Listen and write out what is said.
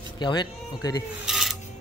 Keo hết, ok đi.